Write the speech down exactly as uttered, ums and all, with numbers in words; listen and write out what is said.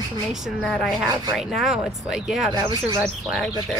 Information that I have right now, it's like, yeah, that was a red flag that there.